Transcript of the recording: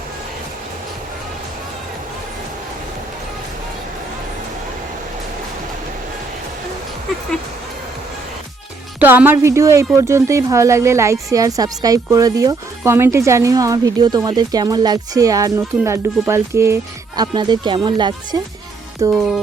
তো আমার ভিডিও এই পর্যন্তই। ভালো লাগলে like, share, subscribe করে দিও। কমেন্টে জানিও আমার ভিডিও তোমাদের কেমন লাগছে আর নতুন লাড্ডু গোপালকে আপনাদের কেমন লাগছে। তো।